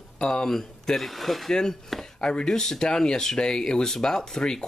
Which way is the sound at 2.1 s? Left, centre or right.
Left.